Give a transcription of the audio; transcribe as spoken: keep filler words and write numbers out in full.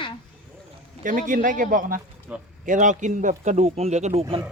แกไม่กินได้แกบอกนะ แกรอกินแบบกระดูกมันเหลือกระดูกมัน